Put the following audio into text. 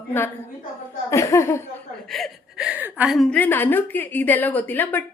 ಅಂದರೆ ನನಗೆ ಇದೆಲ್ಲ ಗೊತ್ತಿಲ್ಲ, ಬಟ್.